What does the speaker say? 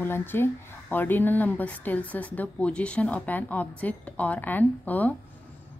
मुलांचे. Ordinal numbers tells us the position of an object or an a.